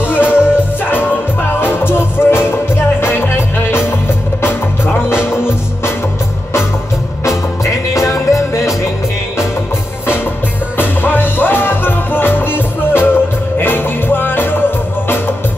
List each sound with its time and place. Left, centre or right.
0.0 s music: left
1.6 s music: left
5.2 s music: left
7.9 s music: left
10.8 s music: left